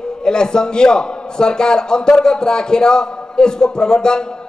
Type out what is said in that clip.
यसलाई सङ्घीय सरकार अन्तर्गत राखेर यसको प्रवर्धन।